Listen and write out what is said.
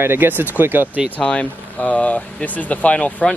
Alright, I guess it's quick update time. This is the final front.